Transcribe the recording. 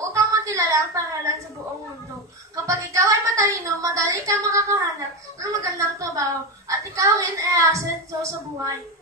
Upang makilala ang pangalan sa buong mundo. Kapag ikaw ay matalino, madali kang makakahanap ng magandang trabaho at ikaw rin ay aasenso sa buhay.